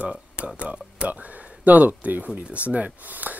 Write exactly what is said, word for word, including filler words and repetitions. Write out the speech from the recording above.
ダダダなどっていうふうにですね。